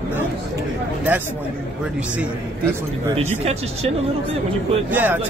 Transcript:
Then that's when you really see. That's when you really see. Did you catch his chin a little bit when you put? Yeah, I